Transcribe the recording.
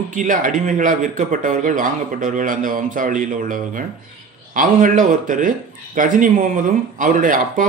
துருக்கியில் அடிமைகளாக விற்கப்பட்டவர்கள், வாங்கப்பட்டவர்கள், அந்த வம்சாவளியில் உள்ளவர்கள். அவங்களில் ஒருத்தர் கஜினி முகமதும் அவருடைய அப்பா.